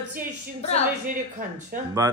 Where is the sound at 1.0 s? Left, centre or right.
Right.